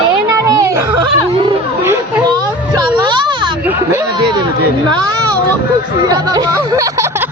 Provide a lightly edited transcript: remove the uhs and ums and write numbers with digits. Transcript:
না রে। দিয়ে দেবে, দিয়ে দেবে। না, ও খুশি।